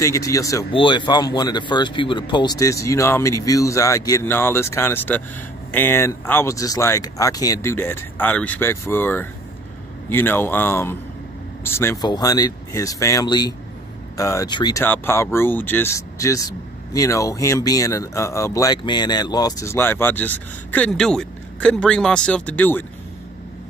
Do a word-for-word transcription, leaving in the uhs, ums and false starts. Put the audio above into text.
Thinking to yourself, boy, if I'm one of the first people to post this, you know how many views I get and all this kind of stuff. And I was just like, I can't do that. Out of respect for, you know, um, Slim four hundred, his family, uh, Treetop Piru, just, just, you know, him being a, a, a black man that lost his life. I just couldn't do it. Couldn't bring myself to do it.